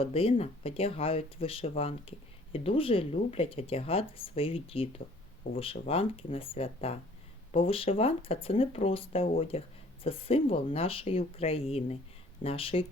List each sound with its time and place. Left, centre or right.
0.0 s speech: left